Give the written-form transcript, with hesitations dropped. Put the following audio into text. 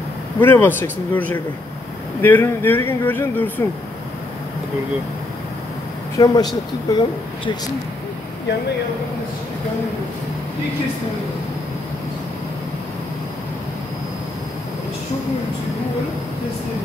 Buraya basacaksın, duracak o. Devrirken göreceksin, dursun. Durdu. Şu an başlat, tut bakalım, çeksin. Yanına gel bakalım nasıl çıkacak, ben de bilmiyorum. İlk teslim. Çok mu yüksek bilmiyorum. Test.